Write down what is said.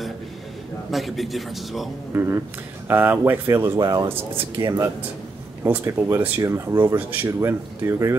Make a big difference as well. Mm-hmm. Wakefield as well. It's a game that most people would assume Rovers should win. Do you agree with